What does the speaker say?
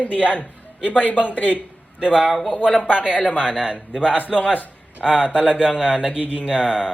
Yan. Iba-ibang trip, 'di ba? Walang pakialamanan, 'di ba? As long as talagang nagiging